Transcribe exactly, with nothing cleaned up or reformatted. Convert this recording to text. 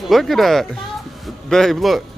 Look at that. Babe, look.